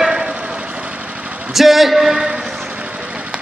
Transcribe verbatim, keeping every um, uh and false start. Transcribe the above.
যে।